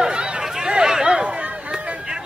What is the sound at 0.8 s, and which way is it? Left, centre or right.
Chatter, centre.